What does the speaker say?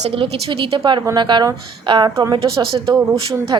এগুলো কিছুই দিতে পারবো না, কারণ টমেটো সসে তো রসুন থাকে।